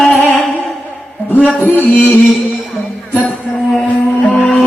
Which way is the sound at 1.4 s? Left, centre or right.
Left.